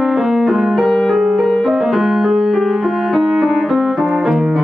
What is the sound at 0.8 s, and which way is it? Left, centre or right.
Music, centre.